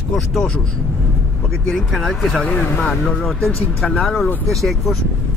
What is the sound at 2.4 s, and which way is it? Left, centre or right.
Speech, centre.